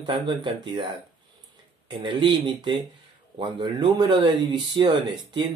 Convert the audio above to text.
En cantidad. En el límite, cuando el número de divisiones tiende